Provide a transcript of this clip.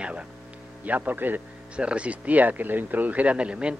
Ya porque se resistía a que le introdujeran elementos.